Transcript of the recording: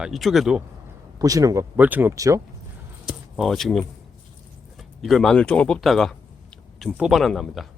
이쪽에도 보시는 거 멀칭 없지요? 지금 이걸 마늘 쫑을 뽑다가 좀 뽑아놨납니다.